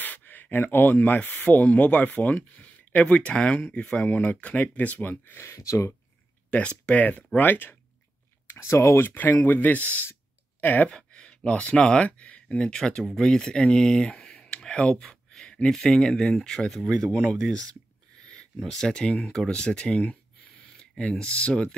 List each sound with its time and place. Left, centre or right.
0.0 s speech: left
5.4 s speech: left
6.9 s speech: left
7.3 s speech: left
8.5 s speech: left
9.1 s speech: left
10.9 s a sound: centre
11.8 s speech: left
14.4 s a sound: centre
15.7 s speech: centre
18.6 s speech: centre
20.0 s a sound: left
21.0 s speech: left